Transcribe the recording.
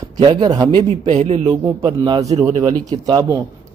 कि अगर हमें भी पहले लोगों पर नाजिल होने वाली किताबों।